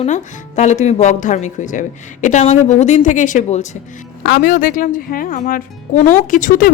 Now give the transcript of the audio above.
না, তাহলে তুমি বকধার্মিক হয়ে যাবে। এটা আমাকে বহুদিন থেকে এসে বলছে। আমিও দেখলাম যে হ্যাঁ, আমার কোনো কিছুতে।